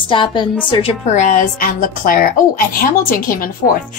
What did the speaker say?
Verstappen, Sergio Perez, and Leclerc. Oh, and Hamilton came in fourth.